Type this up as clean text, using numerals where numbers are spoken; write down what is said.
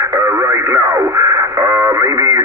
Right now. Maybe you